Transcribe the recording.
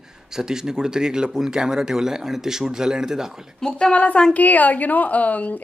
सतीशने कुठेतरी एक लपून कॅमेरा ठेवलाय आणि ते शूट झालंय आणि ते दाखवलंय. मुक्ता, मला सांग की you know.